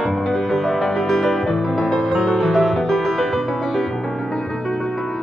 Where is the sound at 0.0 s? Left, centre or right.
Centre.